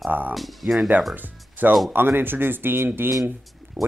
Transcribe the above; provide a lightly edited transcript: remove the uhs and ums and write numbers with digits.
your endeavors. So I'm going to introduce Dean. Dean, what